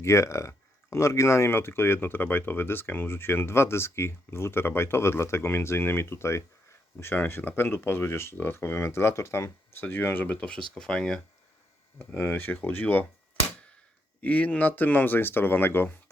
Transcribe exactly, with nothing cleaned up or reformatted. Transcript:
G E. On oryginalnie miał tylko jednoterabajtowy dysk, ja mu wrzuciłem dwa dyski dwuterabajtowe, dlatego między innymi tutaj musiałem się napędu pozbyć, jeszcze dodatkowy wentylator tam wsadziłem, żeby to wszystko fajnie, y, się chłodziło. I na tym mam zainstalowanego